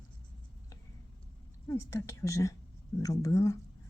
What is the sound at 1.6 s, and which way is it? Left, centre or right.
A woman's voice, centre.